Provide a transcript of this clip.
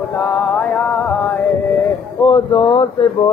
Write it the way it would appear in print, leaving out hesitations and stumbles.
बुलाया है, ओ जोर से बोल।